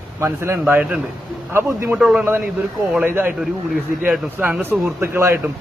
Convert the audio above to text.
മനസ്സിലുണ്ടായിട്ടുണ്ട്. ആ ബുദ്ധിമുട്ടുള്ളതുകൊണ്ട് തന്നെ ഇതൊരു കോളേജായിട്ടും ഒരു യൂണിവേഴ്സിറ്റി ആയിട്ടും ഞങ്ങൾ സുഹൃത്തുക്കളായിട്ടും.